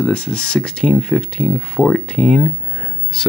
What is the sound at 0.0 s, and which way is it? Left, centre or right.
Speech, left.